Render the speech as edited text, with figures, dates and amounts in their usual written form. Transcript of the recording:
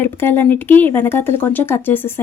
మిరపకాయలన్నిటికీ వెనకాతలు కొంచెం కట్ చేసేసాను.